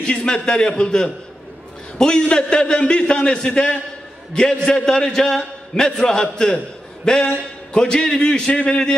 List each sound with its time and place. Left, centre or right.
0.0 s a man's voice: centre